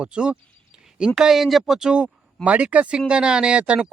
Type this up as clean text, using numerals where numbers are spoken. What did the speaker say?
ఇంకా ఏం చెప్పొచ్చు? మడిక సింగన అనే అతను.